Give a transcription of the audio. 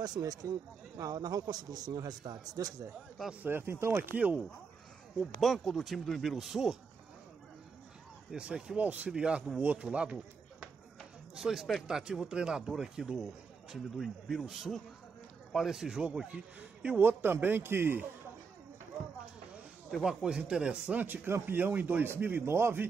Assim mesmo, que nós vamos conseguir sim o resultado, se Deus quiser. Tá certo. Então aqui o banco do time do Imbiruçu. Esse aqui o auxiliar do outro lado. Sua expectativa, o treinador aqui do time do Imbiruçu para esse jogo aqui. E o outro também que teve uma coisa interessante, campeão em 2009.